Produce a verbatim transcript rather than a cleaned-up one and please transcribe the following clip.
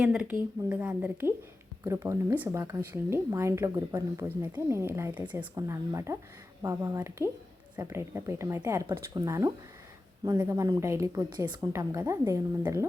అందరికీ ముందుగా అందరికీ గురు పౌర్ణమి శుభాకాంక్షలు అండి. మా ఇంట్లో గురు పౌర్ణమి పూజను అయితే నేను ఇలా అయితే చేసుకున్నాను అనమాట. బాబావారికి సపరేట్గా పీఠం అయితే ఏర్పరచుకున్నాను. ముందుగా మనం డైలీ పూజ చేసుకుంటాం కదా దేవుని మందిరంలో.